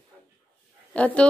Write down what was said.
Tus.